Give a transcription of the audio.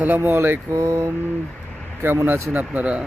আসসালামু আলাইকুম, কেমন আছেন আপনারা?